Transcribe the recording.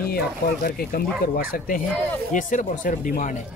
है, आप कॉल करके कम भी करवा सकते हैं। ये सिर्फ और सिर्फ डिमांड है।